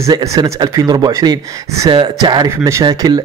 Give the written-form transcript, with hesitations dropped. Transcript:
الجزائر سنة 2024 ستعرف مشاكل.